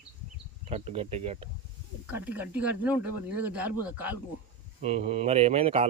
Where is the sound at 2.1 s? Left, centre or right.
Centre.